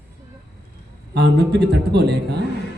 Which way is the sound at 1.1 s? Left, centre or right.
Right.